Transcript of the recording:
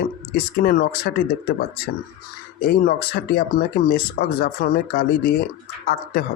স্ক্রিনে নকশাটি দেখতে পাচ্ছেন, এই নকশাটি আপনাকে মেসওয়াক জাফরানের কালি দিয়ে আঁকতে হবে।